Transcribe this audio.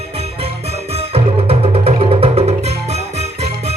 (no speech)